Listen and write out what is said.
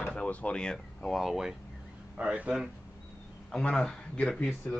I was holding it a while away. Alright, then I'm gonna get a piece to this.